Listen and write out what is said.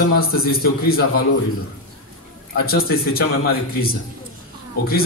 Astăzi este o criză a valorilor. Aceasta este cea mai mare criză. O criză.